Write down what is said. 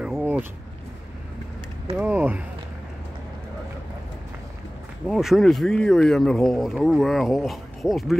Horst. Ja. Oh, schönes Video hier mit Horst. Oh, ja, Horst.